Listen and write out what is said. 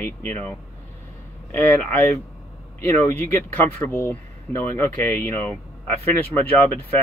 You know, and you get comfortable knowing, okay, you know, I finished my job at the